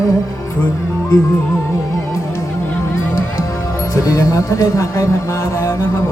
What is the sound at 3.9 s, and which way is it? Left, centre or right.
Speech, left.